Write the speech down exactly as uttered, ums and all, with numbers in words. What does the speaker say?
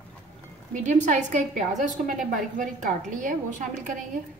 Medium size का एक प्याज है, उसको मैंने बारीक बारीक काट ली है, वो शामिल करेंगे।